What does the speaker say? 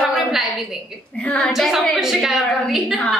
हम रिप्लाई भी देंगे। हाँ, जो सबको शिकायत होगी। हाँ।